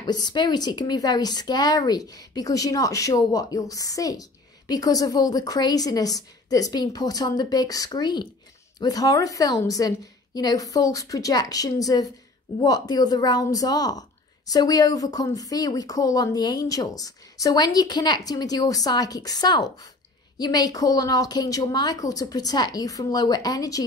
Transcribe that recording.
With spirit, it can be very scary because you're not sure what you'll see because of all the craziness that's been put on the big screen with horror films and, you know, false projections of what the other realms are. So we overcome fear, we call on the angels. So when you're connecting with your psychic self, you may call on Archangel Michael to protect you from lower energy.